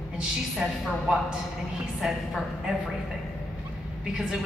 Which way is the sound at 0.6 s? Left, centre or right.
Centre.